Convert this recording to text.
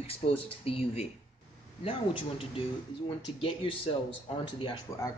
Expose it to the UV. Now what you want to do is you want to get your cells onto the actual